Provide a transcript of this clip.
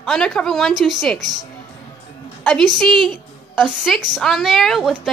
Undercover 126. If you see a 6 on there with